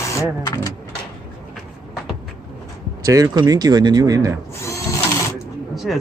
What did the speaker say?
네네. 제일 큰 인기가 있는 이유 있네.